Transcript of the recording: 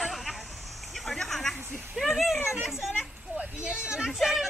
一会儿就好了。来手来，我今天是。